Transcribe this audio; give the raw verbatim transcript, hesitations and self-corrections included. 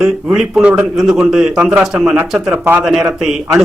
விழிப்புணர்வுடன் இருந்து கொண்டு சந்திராஷ்டம நட்சத்திர பாத நேரத்தை அணு.